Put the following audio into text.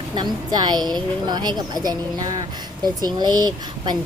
น้ำใจเล็กๆน้อยๆให้กับอาจารย์นีน่าจะทิ้งเลขบัญ